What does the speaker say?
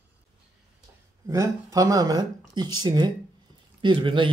Ve tamamen ikisini birbirine.